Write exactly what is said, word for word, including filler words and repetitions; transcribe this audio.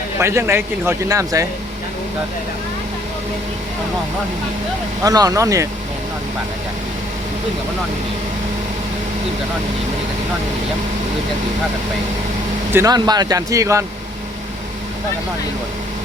ไปจังไหนกินข้าวกินน้ำใส่ เอาน้องนอนอยู่นี่ เอานอนนอนนี่ แม่นอนอยู่บ้านอาจารย์ที่ขึ้นกับมานอนอยู่นี่ขึ้นกับนอนอยู่นี่มื้อนี้ก็สินอนอยู่นี่ยามมื้ออื่นจังสิพากันไป สินอนบ้านอาจารย์ที่ก่อน พากันนอนอยู่รถ